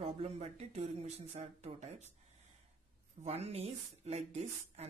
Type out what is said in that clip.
Problem బట్టి Turing machines are two types. One is like this and